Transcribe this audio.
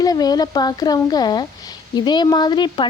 வேலை பார்க்குறவங்க இதே மாதிரி.